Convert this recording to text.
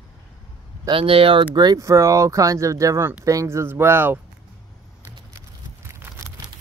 And they are great for all kinds of different things as well.